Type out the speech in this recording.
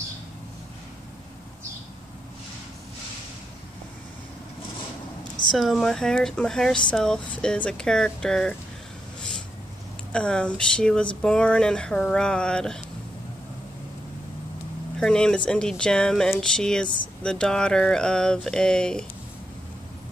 So my higher self is a character. She was born in Harad. Her name is Indy Gem, and she is the daughter of a